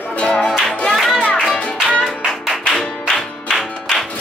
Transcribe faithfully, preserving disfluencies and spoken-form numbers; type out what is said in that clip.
Llamada.